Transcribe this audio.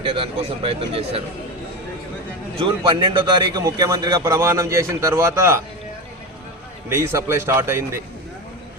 దానికోసం ప్రయత్నం చేశారు. జూన్ 12వ తారీఖు ముఖ్యమంత్రిగా ప్రమాణం చేసిన తర్వాత నెయ్యి సప్లై స్టార్ట్ అయింది.